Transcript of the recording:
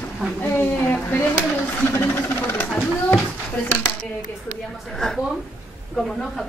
Veremos los diferentes tipos de saludos que estudiamos en Japón. Como no, Japón.